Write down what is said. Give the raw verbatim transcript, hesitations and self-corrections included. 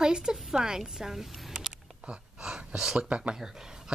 Place to find some. Uh, I slick back my hair.